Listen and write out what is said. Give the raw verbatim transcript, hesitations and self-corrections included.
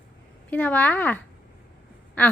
พี่นาวา